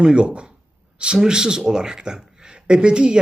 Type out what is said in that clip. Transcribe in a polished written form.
Yok. Sınırsız olaraktan. Ebediyen.